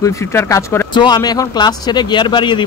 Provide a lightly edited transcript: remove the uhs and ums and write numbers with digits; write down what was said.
Quick shifter কাজ করে। So আমি এখন ক্লাচ ছেড়ে গিয়ার বাড়িয়ে দিব।